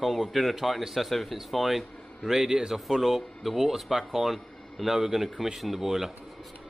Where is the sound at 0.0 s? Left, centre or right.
Centre.